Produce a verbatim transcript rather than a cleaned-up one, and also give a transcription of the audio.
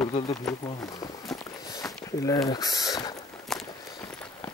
Relax.